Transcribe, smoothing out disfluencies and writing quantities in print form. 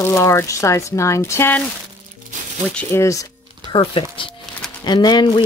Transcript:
Large size 9-10, which is perfect. And then we